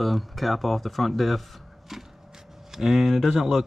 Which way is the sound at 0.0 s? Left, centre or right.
Centre.